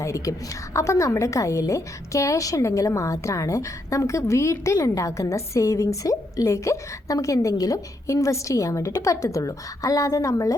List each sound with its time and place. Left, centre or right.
0.0 s a woman's voice: left